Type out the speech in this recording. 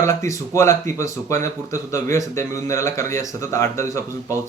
लागती, सुकवा लागती, पण सुकवण्यापुरतं सुद्धा वेळ सध्या मिळून नाही राहिला, कारण या सतत 8-10 दिवसापासून पाऊस.